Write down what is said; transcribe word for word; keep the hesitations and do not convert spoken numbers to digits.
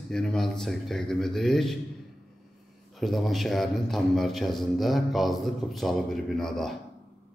Yeni mənzil çəkib təqdim edirik. Xırdalan şəhərinin tam mərkəzində qazlı, kupçalı bir binada.